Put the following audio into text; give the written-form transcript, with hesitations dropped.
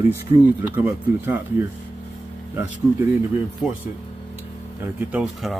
These screws that come up through the top here, I screwed that in to reinforce it. Gotta get those cut off.